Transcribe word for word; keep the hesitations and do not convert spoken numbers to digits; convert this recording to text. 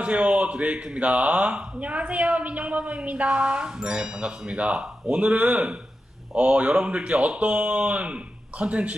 안녕하세요, 드레이크입니다. 안녕하세요, 민영마마입니다. 네, 반갑습니다. 오늘은 어, 여러분들께 어떤 컨텐츠